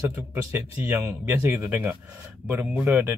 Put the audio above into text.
Satu persepsi yang biasa kita dengar bermula dari